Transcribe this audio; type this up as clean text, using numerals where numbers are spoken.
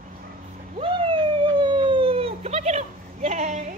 Woo! Come on, kiddo. Yay!